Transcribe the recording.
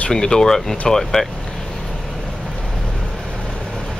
Swing the door open, tie it back.